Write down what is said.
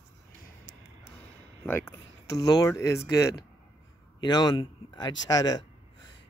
Like, the Lord is good, you know, and I just had to